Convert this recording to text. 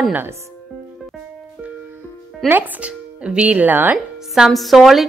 Corners. Next, we learn some solid